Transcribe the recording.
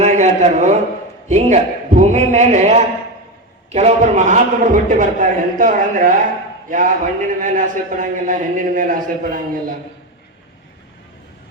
ಹೇಳ್ತಾರೋ ಹಿಂಗ ಭೂಮಿ ಮೇಲೆ ಕೆಲವೊಬ್ಬರು ಮಹಾತ್ಮರು ಹುಟ್ಟಿ ಬರ್ತಾರೆ. ಎಂಥವ್ರಂದ್ರ ಯಾವ ಹಣ್ಣಿನ ಮೇಲೆ ಆಸೆ ಪಡಂಗಿಲ್ಲ, ಹೆಣ್ಣಿನ ಮೇಲೆ ಆಸೆ ಪಡಂಗಿಲ್ಲ.